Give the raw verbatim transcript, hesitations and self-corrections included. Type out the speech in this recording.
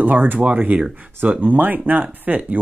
Large water heater, so it might not fit your